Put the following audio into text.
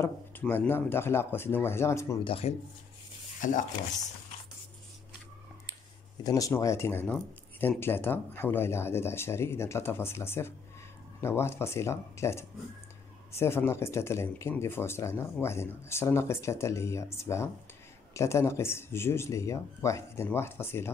ثم عندنا بداخل الأقواس، إذا واحد غنكتبو بداخل الأقواس. إذا شنو غيعطينا هنا؟ إذا 3 نحولوها إلى عدد عشري، إذا 3.0، هنا 1.3، 0 ناقص 3 لا يمكن، نضيفو 10 هنا، 1 هنا، 10 ناقص 3 اللي هي 7، 3 ناقص 2 اللي هي 1، إذا واحد فاصلة.